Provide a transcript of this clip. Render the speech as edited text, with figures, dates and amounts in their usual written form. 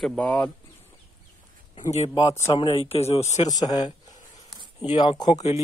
के बाद ये बात सामने आई कि जो सिरस है ये आंखों के लिए।